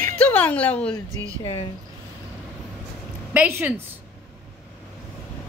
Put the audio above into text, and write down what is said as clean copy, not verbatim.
তো বাংলা বলছিস, হ্যাঁ। পেশেন্স।